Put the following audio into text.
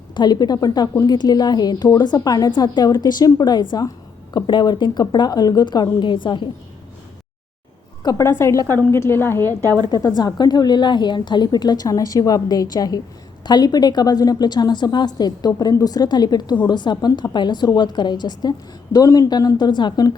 थालीपीठ आपण टाकून घेतलेलं आहे. थोडंसं पाण्याचा हात त्यावरती शिंपडायचा कपड्यावरती, कपडा अलगद काढून घ्यायचा आहे. कपडा साईडला काढून घेतलेला आहे. त्यावरती आता झाकण ठेवलेलं आहे आणि थालीपीठला छान अशी वाफ द्यायची आहे. थालीपीठ एका बाजूने आपलं छान असं भाजते तोपर्यंत दुसरं थालीपीठ थोडंसं आपण थापायला सुरुवात करायची असते. 2 मिनिटांनंतर झाकण.